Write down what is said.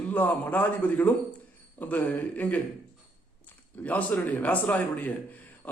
எல்லா மடாதிபதிகளும் அந்த எங்கே வியாசராயருடைய